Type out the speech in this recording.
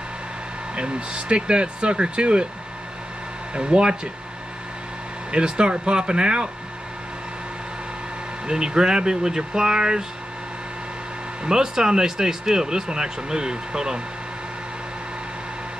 And stick that sucker to it and watch it. It'll start popping out. And then you grab it with your pliers. And most of the time they stay still, but this one actually moved. Hold on.